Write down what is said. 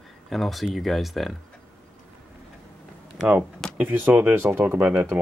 and I'll see you guys then. Oh, if you saw this, I'll talk about that tomorrow.